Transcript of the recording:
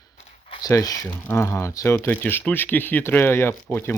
Це що? Ага, це от ці штучки хитрі, я потім.